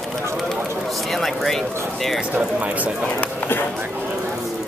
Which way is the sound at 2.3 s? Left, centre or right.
Right.